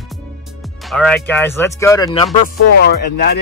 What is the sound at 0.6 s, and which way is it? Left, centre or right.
Speech, centre.